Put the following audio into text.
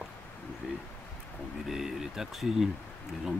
J'ai conduit les taxis, les